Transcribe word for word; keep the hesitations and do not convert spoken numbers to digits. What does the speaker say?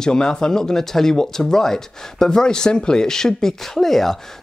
Your mouth, I'm not going to tell you what to write, but very simply it should be clear.